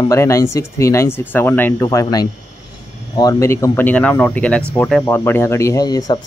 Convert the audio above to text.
Number है 9639679259 और मेरी कंपनी का नाम नॉटिकल एक्सपोर्ट है। बहुत बढ़िया गाड़ी है ये, सब।